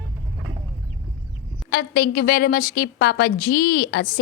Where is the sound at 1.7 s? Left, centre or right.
Left.